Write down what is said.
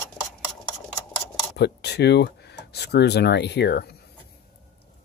Put two screws in right here.